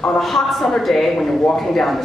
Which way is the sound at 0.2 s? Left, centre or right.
Centre.